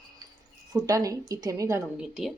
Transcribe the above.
फुटाणे इथे मी घालून घेते.